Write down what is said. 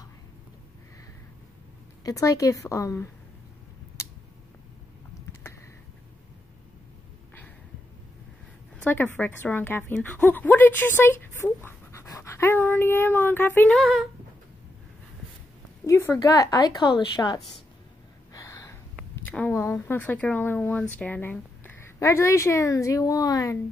It's like if Rex were on caffeine. Oh, what did you say? Fool. I already am on caffeine. You forgot I call the shots. Oh well, looks like you're only one standing. Congratulations, you won.